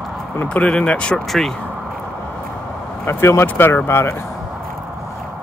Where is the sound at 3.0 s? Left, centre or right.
Left.